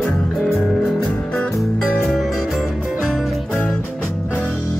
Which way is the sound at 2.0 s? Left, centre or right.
Centre.